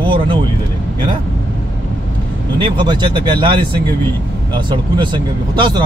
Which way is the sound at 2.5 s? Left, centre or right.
Centre.